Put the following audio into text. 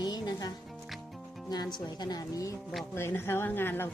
นะคะ งานสวยขนาดนี้บอกเลยนะคะว่างานเรา